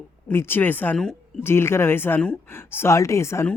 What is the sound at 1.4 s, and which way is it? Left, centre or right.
Speech, left.